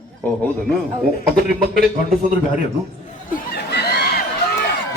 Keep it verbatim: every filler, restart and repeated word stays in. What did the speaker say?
ಓ, ಹೌದನು? ಓ, ಅಂದ್ರೆ ನಿಮ್ಮ ಕಡೆ ಗಂಡಸಂದ್ರೆ ಬ್ಯಾರೆ ಏನು?